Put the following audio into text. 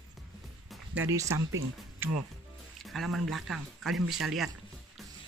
Dari samping, oh, halaman belakang, kalian bisa lihat.